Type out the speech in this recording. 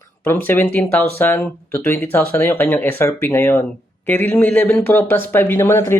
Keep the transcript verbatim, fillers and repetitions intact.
From seventeen thousand to twenty thousand na yung kanyang S R P ngayon. Kay Realme eleven Pro Plus five G naman na three.